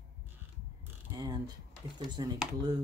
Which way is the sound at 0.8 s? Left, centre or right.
Centre.